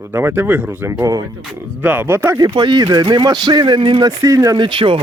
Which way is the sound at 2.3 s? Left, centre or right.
Right.